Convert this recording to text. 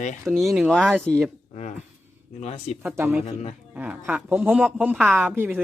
ตัวนี้150 150 ถ้าจำไม่ผิด ประมาณนั้นนะ ผมพาพี่ไปซื้อ